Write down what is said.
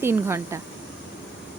3 ঘন্টা।